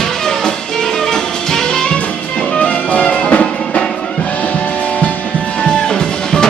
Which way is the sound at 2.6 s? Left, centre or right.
Left.